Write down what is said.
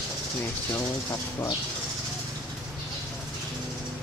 នេះចូល password។